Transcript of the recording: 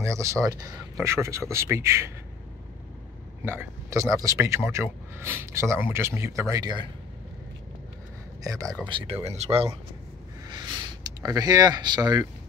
On the other side, not sure if it's got the speech. No, it doesn't have the speech module, so that one will just mute the radio. Airbag obviously built in as well. Over here, so